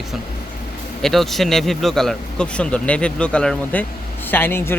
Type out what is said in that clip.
এটা হচ্ছে navy blue colour, খুব সুন্দর নেভি ব্লু কালারের মধ্যে শাইনিং জরি।